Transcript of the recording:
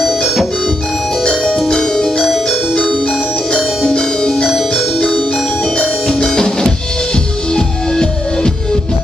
(no speech)